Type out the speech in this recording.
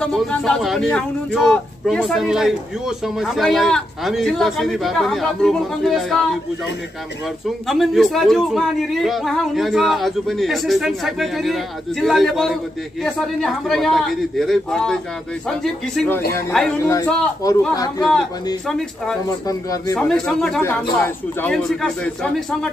खोल्छौँ। हामी यो प्रमोसनलाई, यो समस्यालाई हामी जसरी भए पनि हाम्रो मन्त्रीलाई हामी बुझाउने काम गर्छौँ। नवीन मिश्राज्यू उहाँनिर उहाँ हुनुहुन्छ आज पनि एसिस्टेन्ट सेक्रेटरी जिल्ला लेभल। त्यसरी नै हाम्रो यहाँ धेरै बढ्दै जाँदैछ। सञ्जीव घिसिङ भाइ हुनुहुन्छ, अरू पार्टीहरूले पनि समर्थन गर्ने श्रमिक संगठन हाम्रा सुझावहरू दिँदैछ। श्रमिक संगठन।